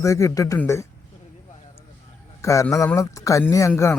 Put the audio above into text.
ഇട്ടിട്ടുണ്ട്. കാരണം നമ്മൾ കന്നി അംഗമാണ്.